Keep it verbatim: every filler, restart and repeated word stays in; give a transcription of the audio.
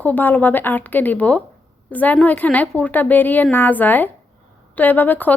খুব ভালোভাবে আটকে নিব, যেন এখানে পুরটা বেরিয়ে না যায়। তো এভাবে।